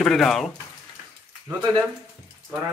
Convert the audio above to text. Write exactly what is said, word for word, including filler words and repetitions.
Bude dál? No tak jdem.